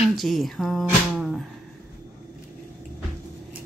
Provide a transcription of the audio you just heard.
Chị ho.